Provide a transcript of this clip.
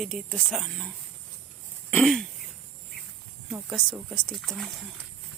Dito sa ano. Hugas-hugas dito.